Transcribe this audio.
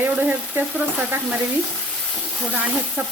एवढं हे त्याच रस्सा टाकणार आहे मी थोडा आणि ह्याचा.